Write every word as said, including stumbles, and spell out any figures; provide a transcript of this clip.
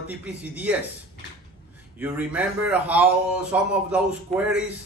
T P C D S. You remember how some of those queries